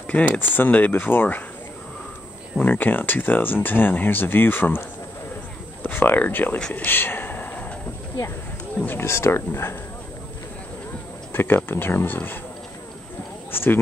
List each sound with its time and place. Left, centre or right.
0.0 s speech: left
2.6 s speech: left
6.7 s a sound: left
8.7 s speech: left
9.0 s speech: left
11.3 s speech: left
13.5 s speech: left